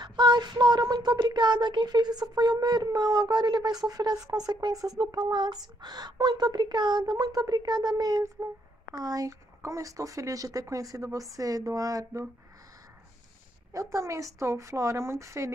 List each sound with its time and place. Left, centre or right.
0.0 s speech: right
8.4 s speech: right
13.7 s speech: right